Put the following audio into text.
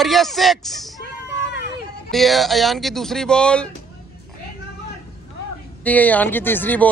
और ये 6। ये अयान की दूसरी बॉल, ये अयान की तीसरी बॉल।